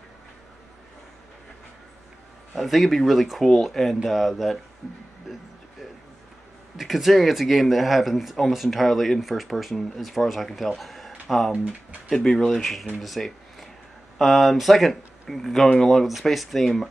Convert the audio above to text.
I think it'd be really cool, and that considering it's a game that happens almost entirely in first person, as far as I can tell, it'd be really interesting to see. Second, going along with the space theme,